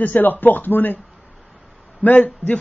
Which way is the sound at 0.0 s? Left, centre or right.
Left.